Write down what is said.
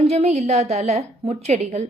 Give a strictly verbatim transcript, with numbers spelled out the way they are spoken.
கொஞ்சமே இல்லாதால முட்செடிகள்.